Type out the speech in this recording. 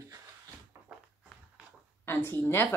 And he never